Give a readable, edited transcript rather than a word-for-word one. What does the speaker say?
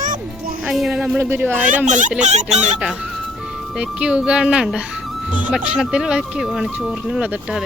അങ്ങനെ നമ്മൾ ഗുരുവായൂർ അമ്പലത്തിലെത്തിയിട്ടുണ്ട് കേട്ടോ. ക്യൂ കാണാണ്ട, ഭക്ഷണത്തിനുള്ള ക്യൂ ആണ്, ചോറിനുള്ളത് കേട്ടോ.